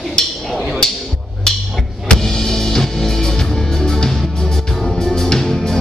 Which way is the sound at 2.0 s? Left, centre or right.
Centre.